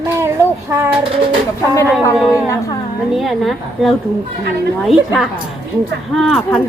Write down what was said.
แม่ลูกพารุย กับพ่อแม่ลูกพาลุยนะคะ วันนี้นะเราถูกหวยค่ะ ถูก5,000